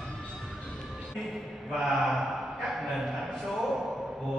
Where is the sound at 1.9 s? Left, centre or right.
Centre.